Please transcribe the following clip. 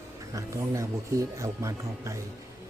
หากน้องนางบัวคีเอากุมารทองไป